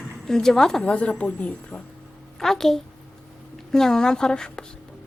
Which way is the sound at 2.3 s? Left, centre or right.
Centre.